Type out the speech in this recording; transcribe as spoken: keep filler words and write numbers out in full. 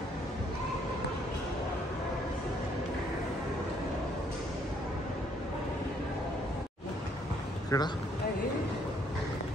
केटा।